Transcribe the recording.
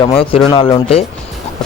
తిరునాళ్ళు ఉంటే.